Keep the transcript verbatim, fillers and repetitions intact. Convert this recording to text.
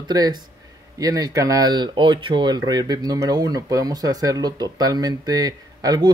tres y en el canal ocho el Roger Beep número uno. Podemos hacerlo totalmente al gusto.